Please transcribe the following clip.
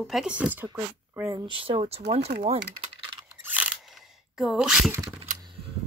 Pegasus took revenge, so it's 1-1. Go.